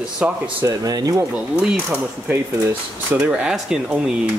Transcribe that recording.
This socket set, man, you won't believe how much we paid for this. So they were asking only